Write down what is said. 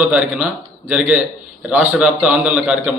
తారీఖున జరిగే రాష్ట్ర వ్యాప్త ఆందోళన కార్యక్రమం.